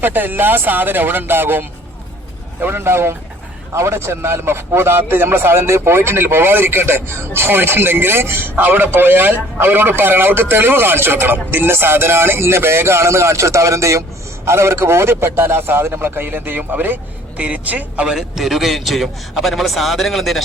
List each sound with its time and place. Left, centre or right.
0.0 s speech: right
18.0 s a man's voice: centre